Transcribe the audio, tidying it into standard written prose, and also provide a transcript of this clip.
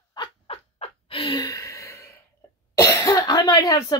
I might have some